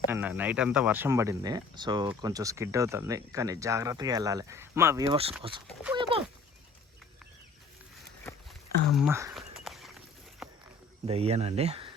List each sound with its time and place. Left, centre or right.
0.1 s speech: centre
9.0 s a sound: centre
11.0 s speech: right